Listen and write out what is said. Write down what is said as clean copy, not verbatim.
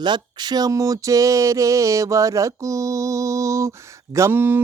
లక్ష్యము చేరే వరకు.